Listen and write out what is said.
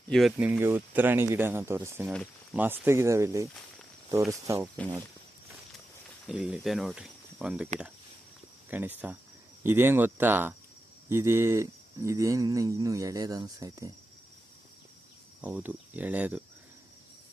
ಇವತ್ತು ನಿಮಗೆ ಉತ್ತರಾಣಿ ಗಿಡನ ತೋರಿಸ್ತೀನಿ ನೋಡಿ. ಮಸ್ತಾಗಿದಾವೆ ಇಲ್ಲಿ, ತೋರಿಸ್ತಾ ಹೋಗ್ತೀನಿ ನೋಡಿ. ಇಲ್ಲಿದೆ ನೋಡ್ರಿ ಒಂದು ಗಿಡ ಕಾಣಿಸ್ತಾ. ಇದೇನು ಗೊತ್ತಾ? ಇದೇನು ಇನ್ನೂ ಎಳೆದು ಅನಿಸ್ತೈತೆ. ಹೌದು, ಎಳೆದು.